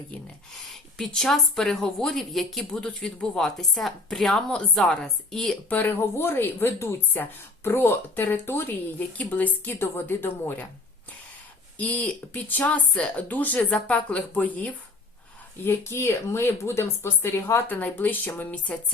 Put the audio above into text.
Під час переговорів, які будуть відбуватися прямо зараз. І переговори ведуться про території, які близькі до води, до моря. І під час дуже запеклих боїв, які ми будемо спостерігати найближчими місяцями,